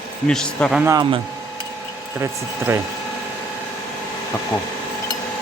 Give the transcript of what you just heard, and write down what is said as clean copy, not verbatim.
Між сторонами 33. Тако.